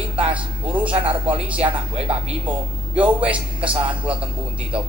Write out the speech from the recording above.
Lintas urusan karo polisi, anak buah Pak Bimo. Ya wis, kesalahan kula teng pundi to?